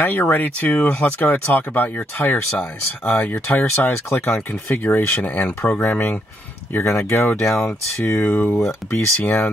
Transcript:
Now you're ready to, let's go ahead and talk about your tire size. Your tire size, click on configuration and programming. You're going to go down to BCM.